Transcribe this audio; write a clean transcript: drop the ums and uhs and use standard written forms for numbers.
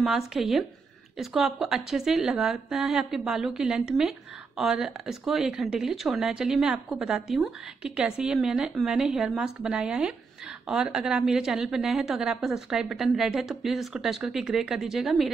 Mask है ये। इसको आपको अच्छे से लगाना है आपके बालों की लेंथ में और इसको 1 घंटे के लिए छोड़ना है। चलिए मैं आपको बताती हूँ कि कैसे ये मैंने हेयर मास्क बनाया है। और अगर आप मेरे चैनल पर नए हैं तो अगर आपका subscribe button red है तो प्लीज़ इसको टच करके ग्रे कर दीजिएगा। मेरे